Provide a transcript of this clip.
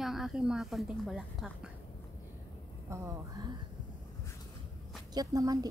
Ang aking mga konting bulaklak. Oh, ha? Cute naman, di.